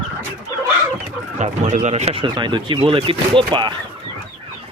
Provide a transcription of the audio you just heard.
Так, може, зараз ще щось знайду. Ті були під. Опа!